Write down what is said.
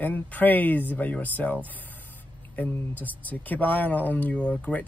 And praise by yourself, and just to keep eye on your great.